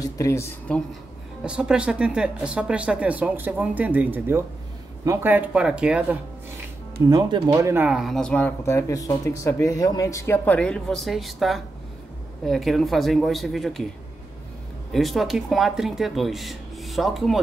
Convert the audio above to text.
De 13. Então é só prestar atenção que vocês vão entender, entendeu? Não caia de paraquedas, não demole nas maracutaias, pessoal. Tem que saber realmente que aparelho você está querendo fazer, igual esse vídeo aqui. Eu estou aqui com A32, só que o modelo